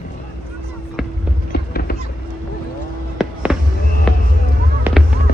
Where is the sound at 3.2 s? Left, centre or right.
Centre.